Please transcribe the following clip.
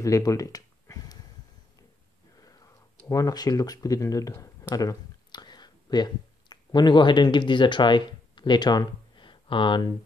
Labeled it. One actually looks bigger than the other. I don't know. But yeah, I'm going to go ahead and give these a try later on and.